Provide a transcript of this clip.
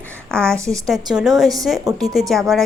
আর sister চলেও এসে ওটিতে যাবার।